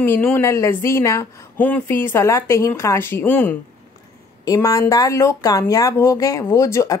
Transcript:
मुमिनून अल्लज़ीना हुम फ़ी सलातिहिम खाशिऊन। ईमानदार लोग कामयाब हो गए वो जो।